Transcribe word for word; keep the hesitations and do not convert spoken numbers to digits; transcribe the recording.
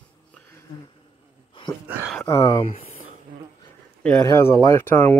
Um, yeah, it has a lifetime.